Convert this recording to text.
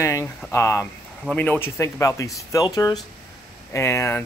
Let me know what you think about these filters, and